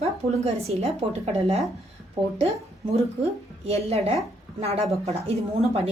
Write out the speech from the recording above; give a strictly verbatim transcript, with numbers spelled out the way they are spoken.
இப்போ புழுங்கரிசியில் பொட்டுக்கடலை போட்டு முறுக்கு, எள்ளடை, நாடா பக்கோடா இது மூணும் பண்ணி.